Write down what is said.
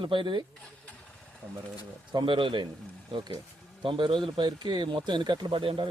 పైరు ఇది 90 రోజులు అయింది. ఓకే, 90 రోజుల పైరుకి మొత్తం ఎన్ని కట్టలు పడ్డాయి అంటారు?